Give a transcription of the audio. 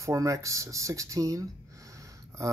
Formex 16.